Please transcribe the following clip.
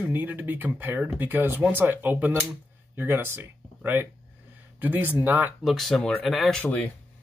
Needed to be compared because once I open them, you're going to see, right? Do these not look similar? And actually,